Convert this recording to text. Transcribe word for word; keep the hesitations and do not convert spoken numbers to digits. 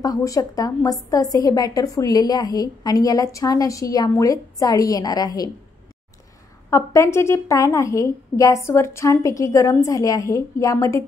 पाहू शकता, मस्त असे हे बॅटर फुललेले आहे आणि याला छान अशी यामुळे जाळी येणार आहे. अप्प्यांचे जे पॅन आहे गॅसवर छानपैकी गरम झाले आहे. यामध्ये.